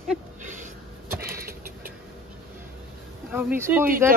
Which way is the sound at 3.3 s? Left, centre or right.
Centre.